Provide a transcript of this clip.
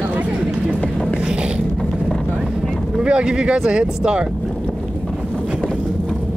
Maybe I'll give you guys a head start.